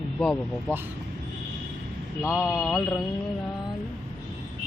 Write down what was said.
बाबा बाबा, लाल रंग, लाल.